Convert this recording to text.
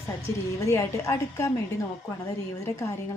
സച്ചി രേവതിയായിട്ട് അടുക്കാൻ വേണ്ടി നോക്കുവാണ്. അത് രേവതിയുടെ കാര്യങ്ങൾ.